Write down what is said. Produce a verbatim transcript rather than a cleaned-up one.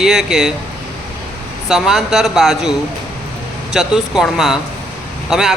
કે સમાંતર બાજુ ચતુષ્કોણમાં તમે.